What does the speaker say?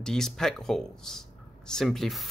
these peg holes. Simply